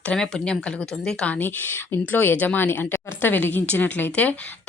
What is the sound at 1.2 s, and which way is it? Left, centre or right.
Speech, left.